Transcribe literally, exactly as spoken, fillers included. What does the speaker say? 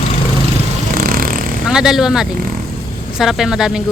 Mga dalawa mading. Masarap yung madaming.